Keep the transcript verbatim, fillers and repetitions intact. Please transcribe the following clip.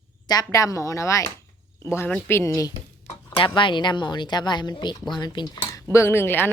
จับด้ามหมอนะไว้ บ่ให้มันปิ่นนี่ จับไว้นี่ด้ามหมอนี่จับไว้ให้มันปิ่นบ่ให้มันปิ่นเบื้องหนึ่งแล้ว